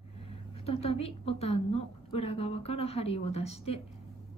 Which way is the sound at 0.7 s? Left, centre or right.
Centre.